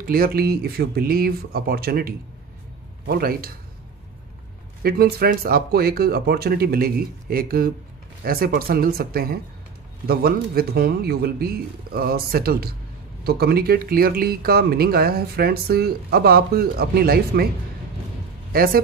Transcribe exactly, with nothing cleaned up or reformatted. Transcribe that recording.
Clearly if you believe opportunity. All right, it means friends आपको एक opportunity मिलेगी, एक ऐसे पर्सन मिल सकते हैं, the one with whom you will be settled. तो कम्युनिकेट क्लियरली का मीनिंग आया है फ्रेंड्स। अब आप अपनी लाइफ में ऐसे।